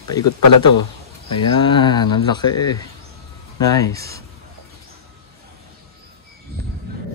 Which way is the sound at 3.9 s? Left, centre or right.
Right.